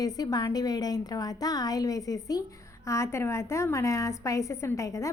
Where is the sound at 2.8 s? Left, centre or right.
Left.